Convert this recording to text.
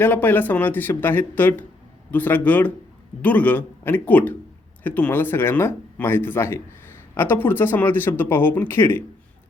त्याला पहिला समानार्थी शब्द आहे तट, दुसरा गड, दुर्ग आणि कोट. हे तुम्हाला सगळ्यांना माहीतच आहे. आता पुढचा समानार्थी शब्द पाहू आपण खेडे.